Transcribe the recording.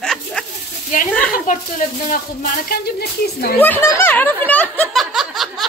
يعني ما خبرتونا بدنا ناخذ معنا، كان جبنا كيس معنا. وإحنا ما عرفنا.